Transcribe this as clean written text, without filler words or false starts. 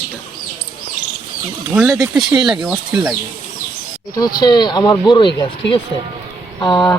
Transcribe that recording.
ধরলে দেখতে সেই লাগে, অস্থির লাগে। এটা হচ্ছে আমার বড়ই গাছ, ঠিক আছে।